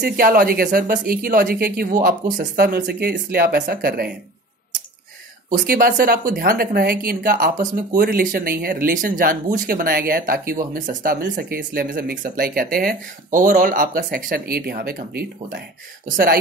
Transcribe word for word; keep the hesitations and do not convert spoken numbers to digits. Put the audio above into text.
क्या लॉजिक है सर? बस एक ही लॉजिक है कि वो आपको सस्ता मिल सके, इसलिए आप ऐसा कर रहे हैं। उसके बाद सर आपको ध्यान रखना है कि इनका आपस में कोई रिलेशन नहीं है, रिलेशन जानबूझ के बनाया गया है ताकि वो हमें सस्ता मिल सके, इसलिए हम इसे मिक्स सप्लाई कहते हैं। ओवरऑल आपका सेक्शन एट यहाँ पे कंप्लीट होता है। तो सर I.